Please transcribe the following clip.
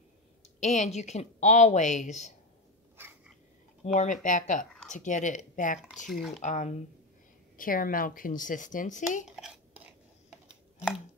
And you can always warm it back up to get it back to caramel consistency.